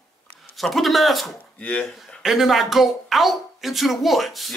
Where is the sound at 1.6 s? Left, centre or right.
Left.